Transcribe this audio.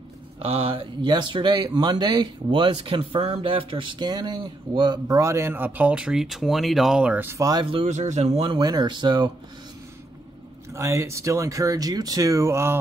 Yesterday, Monday, was confirmed after scanning, brought in a paltry $20. 5 losers and 1 winner. So I still encourage you to